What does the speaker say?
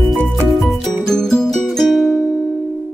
(no speech)